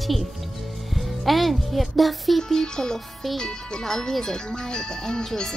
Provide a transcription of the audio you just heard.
Achieved. And here the people of faith will always admire the angels.